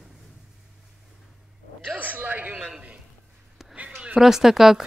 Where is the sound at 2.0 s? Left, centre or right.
Right.